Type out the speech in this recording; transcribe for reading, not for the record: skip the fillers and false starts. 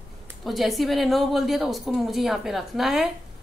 तो जैसे ही मैंने नो बोल दिया तो उसको मुझे यहाँ पे रखना है।